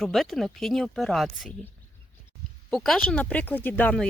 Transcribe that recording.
Робити необхідні операції. Покажу на прикладі даної.